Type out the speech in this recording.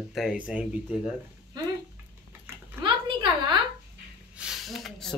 लगता है ऐसा ही बीतेगा। मत निकाला।